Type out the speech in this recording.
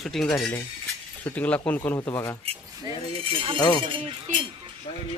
Shooting झालेलं आहे. शूटिंगला कोण कोण होतं बघा. हो. टीम.